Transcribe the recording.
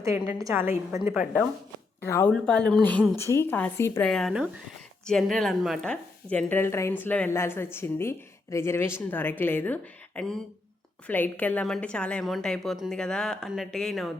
ఏంటంటే చాలా ఇబ్బంది పడ్డాం. రావులపాలెం నుంచి కాశీ ప్రయాణం జనరల్ అనమాట. జనరల్ ట్రైన్స్లో వెళ్ళాల్సి వచ్చింది. రిజర్వేషన్ దొరకలేదు. అండ్ ఫ్లైట్కి వెళ్దామంటే చాలా అమౌంట్ అయిపోతుంది కదా అన్నట్టుగా నా.